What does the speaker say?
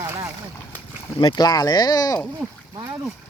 ไม่กล้าแล้ว มาแล้วดู